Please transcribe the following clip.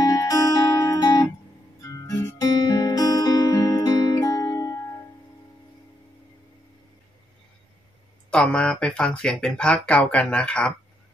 ต่อมาไปฟังเสียงเป็นภาคเกากันนะครับ